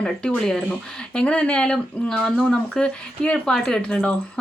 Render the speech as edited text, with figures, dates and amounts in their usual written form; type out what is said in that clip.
അടിപൊളിയായിരുന്നു. എങ്ങനെ തന്നെയായാലും വന്നു. നമുക്ക് ഈ ഒരു പാട്ട് കേട്ടിട്ടുണ്ടോ?